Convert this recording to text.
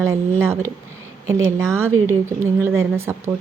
നിങ്ങളെല്ലാവരും എന്റെ എല്ലാ വീഡിയോയ്ക്കും നിങ്ങൾ തരുന്ന സപ്പോർട്ട്.